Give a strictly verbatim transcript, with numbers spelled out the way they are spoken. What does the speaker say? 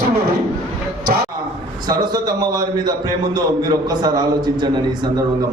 సరస్వతి అమ్మవారి మీద ప్రేమ ఉందో మీరు ఒక్కసారి ఆలోచించండి అని ఈ సందర్భంగా.